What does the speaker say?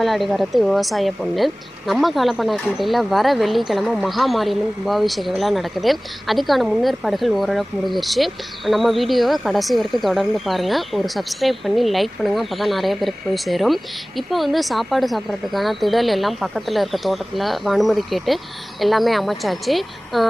அடிவாரத்து விவசாய பொண்ணு. நம்ம காளப்பநாயக்கன்பட்டியில் வர வெள்ளிக்கிழமை மகா மாரியம்மன் கும்பாபிஷேக விழா நடக்குது. அதுக்கான முன்னேற்பாடுகள் ஓரளவுக்கு முடிஞ்சிருச்சு. நம்ம வீடியோவை கடைசி வரைக்கும் தொடர்ந்து பாருங்கள். ஒரு சப்ஸ்கிரைப் பண்ணி லைக் பண்ணுங்கள். அப்போ தான் நிறைய பேருக்கு போய் சேரும். இப்போ வந்து சாப்பாடு சாப்பிட்றதுக்கான திடல் எல்லாம் பக்கத்தில் இருக்க தோட்டத்தில் அனுமதி கேட்டு எல்லாமே அமைச்சாச்சு.